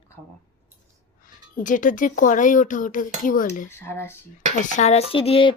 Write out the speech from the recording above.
খাওয়া। যেটা দিয়ে কড়াই ওঠা, ওটাকে কি বলে? সারাশি। আর সারাশি দিয়ে।